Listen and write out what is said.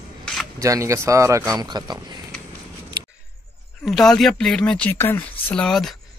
जानी का सारा काम ख़त्म। डाल दिया प्लेट में चिकन, सलाद।